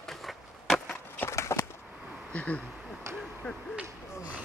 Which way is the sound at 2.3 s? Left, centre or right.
Centre.